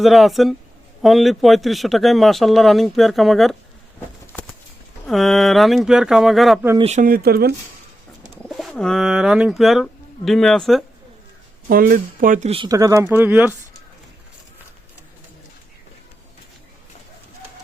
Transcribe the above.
যারা আছেন, অনলি 3500 টাকায় মাশাল্লাহ রানিং পেয়ার কামাগার, রানিং পেয়ার কামাগার আপনার নিঃসন্দেহে নিতে পারবেন। রানিং পেয়ার ডিমে আছে, অনলি 3500 টাকা দাম পড়বে ভিউয়ার্স।